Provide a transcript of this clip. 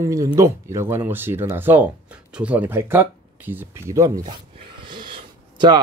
농민운동이라고 하는 것이 일어나서 조선이 발칵 뒤집히기도 합니다. 자,